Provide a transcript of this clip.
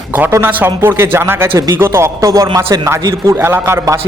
ঘটনা সম্পর্কে জানা গেছে, বিগত অক্টোবর মাসে নাজিরপুর এলাকার বাসিন্দা।